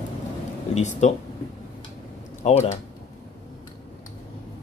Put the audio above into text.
Listo. Ahora.